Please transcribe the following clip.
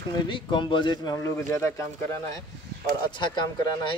में भी कम बजट में हम लोग को ज़्यादा काम कराना है और अच्छा काम कराना है।